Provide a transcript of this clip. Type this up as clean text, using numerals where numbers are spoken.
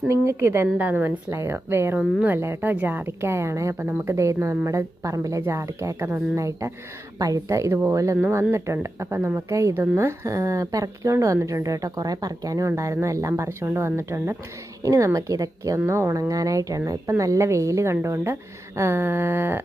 നിങ്ങൾക്കിതെന്താണെന്ന് മനസ്സിലായോ? വേറൊന്നുമല്ല കേട്ടോ, ജാതിക്കായാണ്. അപ്പോൾ നമുക്ക് ദേ നമ്മുടെ പറമ്പിലെ ജാതിക്കായൊക്കെ നന്നായിട്ട് പഴുത്ത് ഇതുപോലൊന്ന് വന്നിട്ടുണ്ട്. അപ്പം നമുക്ക് ഇതൊന്ന് പിറക്കിക്കൊണ്ട് വന്നിട്ടുണ്ട് കേട്ടോ. കുറേ പറിക്കാനും ഉണ്ടായിരുന്നു, എല്ലാം പറിച്ചുകൊണ്ട് വന്നിട്ടുണ്ട്. ഇനി നമുക്കിതൊക്കെ ഒന്ന് ഉണങ്ങാനായിട്ടാണ്. ഇപ്പം നല്ല വെയിൽ കണ്ടുകൊണ്ട്.